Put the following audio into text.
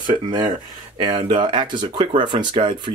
Fit in there and act as a quick reference guide for